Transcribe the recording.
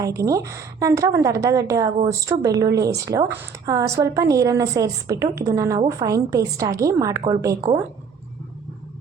ಇದ್ದೀನಿ. ನಂತರ ಒಂದು ಅರ್ಧ ಗಡ್ಡೆ ಆಗುವಷ್ಟು ಬೆಳ್ಳುಳ್ಳಿ ಎಸಳು, ಸ್ವಲ್ಪ ನೀರನ್ನು ಸೇರಿಸ್ಬಿಟ್ಟು ಇದನ್ನು ನಾವು ಫೈನ್ ಪೇಸ್ಟಾಗಿ ಮಾಡ್ಕೊಳ್ಬೇಕು.